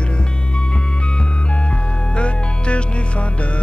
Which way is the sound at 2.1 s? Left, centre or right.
Left.